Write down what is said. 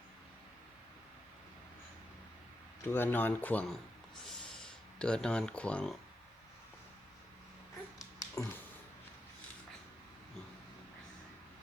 ตัวนอนขวง ตัวนอนขวง